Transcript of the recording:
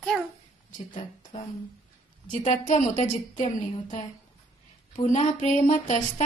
जितत्वम, जितत्वम होता है, जित्यम नहीं होता है। पुनः प्रेम।